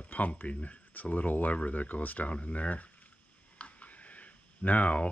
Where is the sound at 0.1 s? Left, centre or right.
Left.